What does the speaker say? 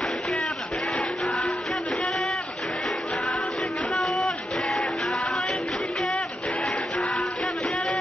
Quebra, quebra, quebra, você quebra hoje, amanhã que te quebra, quebra, quebra.